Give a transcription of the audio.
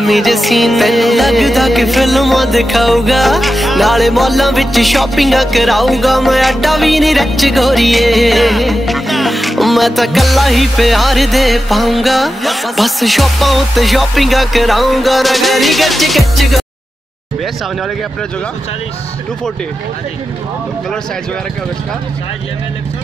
जे scene. तैनू लगदा कि फिल्मां दिखाऊगा, नाले मॉलां विच शॉपिंगां कराऊगा। मैं अड्डा भी नहीं रच गोरिए, मैं तां कल्ला ही प्यार दे पाऊंगा, बस शॉपां उत्ते शॉपिंगां कराऊंगा, ना करी गच गच। भैया सामने वाले क्या प्राइस होगा? 240। 240। कलर साइज वगैरह क्या होगा इसका? Size M L।